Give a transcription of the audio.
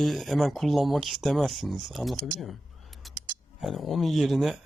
Hemen kullanmak istemezsiniz. Anlatabiliyor muyum? Yani onun yerine.